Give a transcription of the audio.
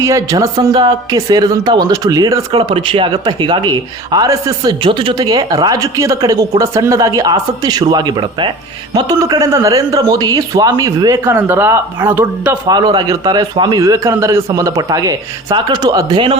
ಜನಸಂಘಕ್ಕೆ ಸೇರಿದಂತ ಒಂದಷ್ಟು ಲೀಡರ್ಸ್ಗಳ ಪರಿಚಯ ಆಗುತ್ತೆ. ಹೀಗಾಗಿ RSS ಜೊತೆ ಜೊತೆಗೆ ರಾಜಕೀಯದ ಕಡೆಗೂ ಕೂಡ ಸಣ್ಣದಾಗಿ ಆಸಕ್ತಿ ಶುರುವಾಗಿ ಬಿಡುತ್ತೆ. ಮತ್ತೊಂದು ಕಡೆಯಿಂದ ನರೇಂದ್ರ ಮೋದಿ ಸ್ವಾಮಿ ವಿವೇಕಾನಂದರ ಬಹಳ ದೊಡ್ಡ ಫಾಲೋವರ್ ಆಗಿರ್ತಾರೆ. ಸ್ವಾಮಿ ವಿವೇಕಾನಂದರಿಗೆ ಸಂಬಂಧಪಟ್ಟ ಹಾಗೆ ಸಾಕಷ್ಟು ಅಧ್ಯಯನ.